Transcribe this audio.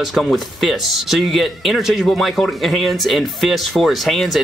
Come with fists. So you get interchangeable mic holding hands and fists for his hands, and